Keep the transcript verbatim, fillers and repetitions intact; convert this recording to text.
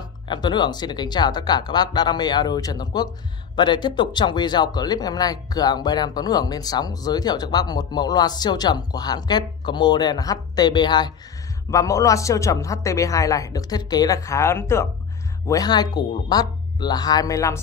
Em Tuấn Hưởng xin được kính chào tất cả các bác đã đam mê audio trên toàn quốc. Và để tiếp tục trong video clip ngày hôm nay, cửa hàng bên em Tuấn Hưởng lên sóng giới thiệu cho các bác một mẫu loa siêu trầm của hãng Kép có model là hát tê bê hai. Và mẫu loa siêu trầm hát tê bê hai này được thiết kế là khá ấn tượng với hai củ bát là hai mươi lăm.